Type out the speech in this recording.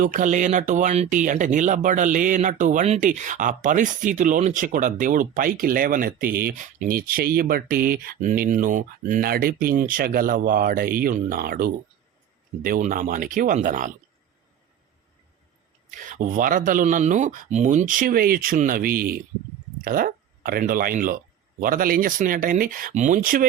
నిలుకలేనటువంటి, అంటే నిలబడలేనటువంటి ఆ పరిస్థితిలో నుంచి కూడా దేవుడు పైకి లేవనెత్తి నీ చెయ్యి బట్టి నిన్ను నడిపించగలవాడై ఉన్నాడు. దేవుని నామానికి వందనాలు. వరదలు నన్ను ముంచివేయుచున్నవి కదా, రెండు లైన్లో వరదలు ఏం చేస్తున్నాయంటే ఆయన్ని ముంచివే.